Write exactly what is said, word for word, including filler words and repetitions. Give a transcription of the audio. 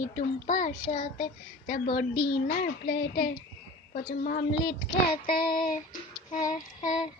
টুম্পার সাথে যাব ডিনার প্লেটে পচা মামলেট খেতে। হ্যাঁ হ্যাঁ।